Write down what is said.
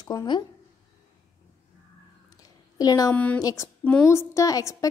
இதில் நான் மோஸ்ட்டாக எக்ஸ்பெக்ட்.